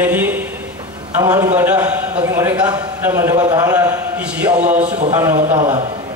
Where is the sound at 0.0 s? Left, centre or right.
Centre.